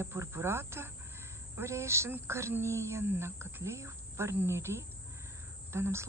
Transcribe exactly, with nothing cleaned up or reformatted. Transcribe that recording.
Purpurata variation carnea на катлею Варнери. В данном случае.